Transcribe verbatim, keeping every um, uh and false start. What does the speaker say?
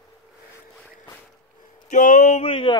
Obrigado.